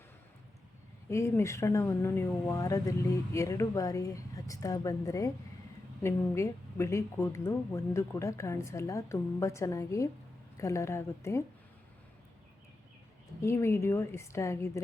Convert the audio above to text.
ಈ ಮಿಶ್ರಣವನ್ನು ನೀವು ವಾರದಲ್ಲಿ 2 ಬಾರಿ ಹಚ್ತಾ ಬಂದರೆ ನಿಮಗೆ ಬಿಳಿ ಕೂದಲು ಒಂದು ಕೂಡ ಕಾಣಿಸಲ್ಲ, ತುಂಬ ಚೆನ್ನಾಗಿ ಕಲರ್ ಆಗುತ್ತೆ. ಈ ವಿಡಿಯೋ ಇಷ್ಟ ಆಗಿದರೆ.